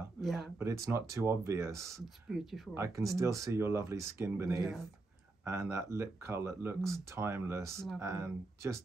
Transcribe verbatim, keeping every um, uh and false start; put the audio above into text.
Yeah. But it's not too obvious. It's beautiful. I can still see your lovely skin beneath, Yeah. and that lip color looks timeless Lovely. And just.